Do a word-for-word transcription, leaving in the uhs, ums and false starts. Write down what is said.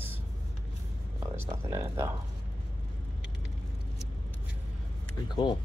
Oh, there's nothing in it though. Pretty cool.